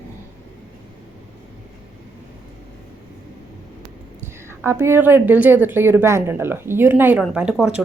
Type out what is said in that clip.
അപ്പോൾ ഈ റെഡിൽ ചെയ്തിട്ടുള്ള ഈ ഒരു ബാൻഡ് ഉണ്ടല്ലോ, ഈ ഒരു നൈലോൺ ബാൻഡ് കുറച്ചുകൂടി.